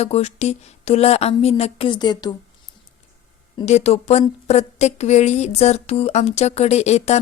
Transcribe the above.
गोष्टी तुला आम्ही नक्कीच देतो, पण प्रत्येक वेळी जर तू आमच्याकडे येताना.